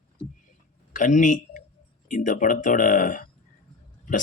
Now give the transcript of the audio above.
கன்னி இந்த படத்தோட.